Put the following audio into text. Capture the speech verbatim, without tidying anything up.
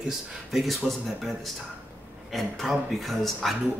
Vegas, Vegas wasn't that bad this time. And probably because I knew what